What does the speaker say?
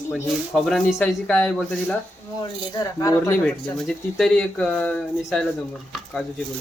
पण ही खोबरा निसायची काय बोलतात तिला? मोडली जरा. मोरली भेटली, म्हणजे ती तरी एक निसायला जमल काजूची गोळी.